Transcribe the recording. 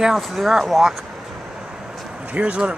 Down for the Artwalk. And here's what it